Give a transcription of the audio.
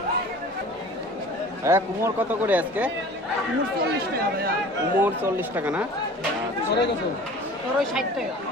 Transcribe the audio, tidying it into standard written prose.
হ্যাঁ, কুমোর কত করে আজকে? কুমোর 40 টাকা ভাইয়া। কুমোর 40 টাকা না? 60 টাকা।